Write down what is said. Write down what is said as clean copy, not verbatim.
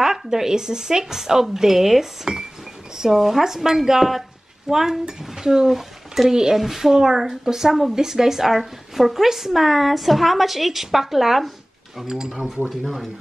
There is 6 of this. So husband got 1, 2, 3, and 4. Because some of these guys are for Christmas. So how much each pack, love? Only £1.49.